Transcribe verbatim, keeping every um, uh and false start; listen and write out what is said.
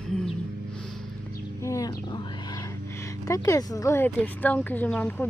Také sú dlhé tie stonky, že mám chuť.